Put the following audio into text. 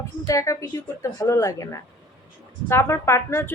তো একা ভিডিও করতে ভালো লাগে না। তো আমার পার্টনার।